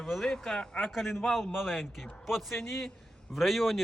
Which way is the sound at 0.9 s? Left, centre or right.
Centre.